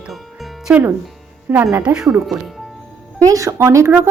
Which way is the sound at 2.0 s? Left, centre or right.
Centre.